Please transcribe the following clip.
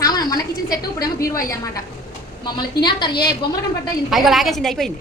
సామాన్ మన kitchen set, ఇప్పుడేమో బీరువా అయ్యి అనమాట. మమ్మల్ని తినేస్తారు ఏ బొమ్మలు కనపడ్డా. అయ్యో, లాగేసింది, అయిపోయింది.